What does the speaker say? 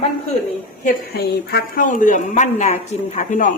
มันพืชนี่เฮ็ดให้ผักเฮาเหลื่อมมันน่ากินค่ะพี่น้อง